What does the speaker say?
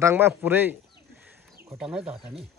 खोटाङमा पुरै। खोटाङै त हो त नि।